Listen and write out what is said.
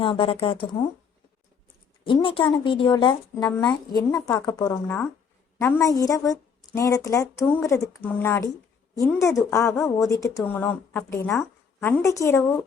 வபரகாத்துஹு. இன்னைக்கான வீடியோவில் நம்ம என்ன பார்க்க போகிறோம்னா, நம்ம இரவு நேரத்தில் தூங்குறதுக்கு முன்னாடி இந்த துஆவை ஓதிட்டு தூங்கணும் அப்படின்னா அன்றைக்கு இரவு.